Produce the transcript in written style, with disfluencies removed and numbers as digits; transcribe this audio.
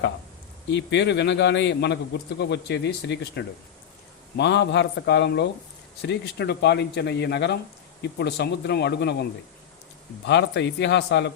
ఈ పేరు వినగానే మనకు గుర్తుకు వచ్చేది శ్రీకృష్ణుడు. మహాభారత కాలంలో శ్రీకృష్ణుడు పాలించిన ఈ నగరం ఇప్పుడు సముద్రం అడుగున ఉంది. భారత ఇతిహాసాలకు.